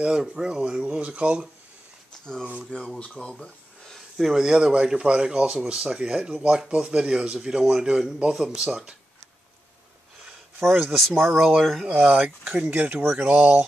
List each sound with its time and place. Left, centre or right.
0.0 s speech: centre
2.3 s speech: centre
3.3 s a sound: centre
4.4 s speech: centre
10.6 s speech: centre; by 13.7 s right